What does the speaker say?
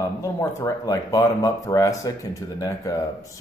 A little more like bottom up thoracic into the neck.